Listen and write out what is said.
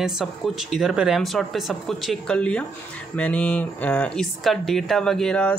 सब कुछ इधर पे रैम स्लॉट पे सब कुछ चेक कर लिया मैंने, इसका डेटा वगैरह।